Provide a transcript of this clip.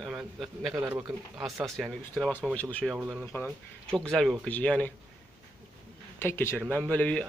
Hemen ne kadar bakın hassas yani, üstüne basmamaya çalışıyor yavrularının falan. Çok güzel bir bakıcı yani. Tek geçerim. Ben böyle bir